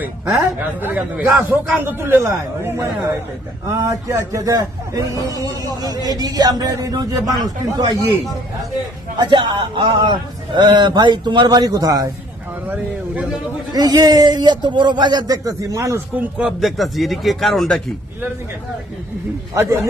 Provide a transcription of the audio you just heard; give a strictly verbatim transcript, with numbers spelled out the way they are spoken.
হ্যাঁ, গাছও কান্দ তুলে লাই। আচ্ছা আচ্ছা আচ্ছা, এই- এই- এই- এই- এদিকে আমরা এই যে মানুষ কিন্তু আইয়ে। আচ্ছা, আ- আ- আ, ভাই, তোমার বাড়ি কোথায়? এই যে এত বড় বাজার দেখতাছি, মানুষ কম কম দেখতাছি, এদিকে কারণটা কি? আচ্ছা।